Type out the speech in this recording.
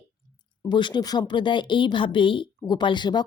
বৈষ্ণব সম্প্রদায় এইভাবেই গোপাল সেবা।